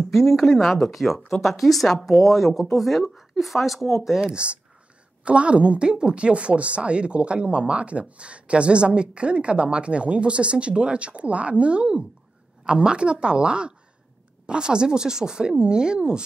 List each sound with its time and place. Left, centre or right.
0.1 s speech: centre
4.2 s speech: right